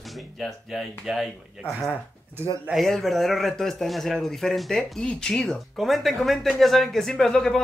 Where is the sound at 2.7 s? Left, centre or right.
Centre.